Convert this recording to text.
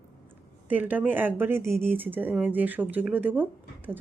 তেলটা আমি একবারই দিয়ে দিয়েছি, যে সবজিগুলো দেবো তার।